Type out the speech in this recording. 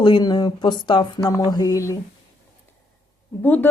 Калиною постав на могилі. Буде.